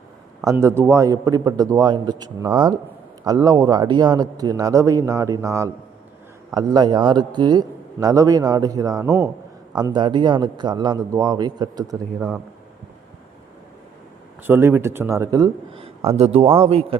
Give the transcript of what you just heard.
அந்த துவா எப்படிப்பட்ட துவா என்று சொன்னால், அல்லாஹ் ஒரு அடியானுக்கு நலவை நாடினால், அல்லாஹ் யாருக்கு நலவை நாடுகிறானோ அந்த அடியானுக்கு அல்லாஹ் அந்த துவாவை கற்றுத்தருகிறான். சொல்லிவிட்டு சொன்னார்கள், அந்த துவாவை.